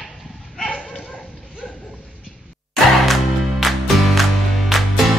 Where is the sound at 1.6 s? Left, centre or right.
Centre.